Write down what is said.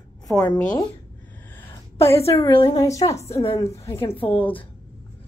for me. But it's a really nice dress. And then I can fold.